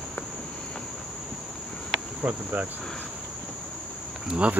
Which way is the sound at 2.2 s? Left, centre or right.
Right.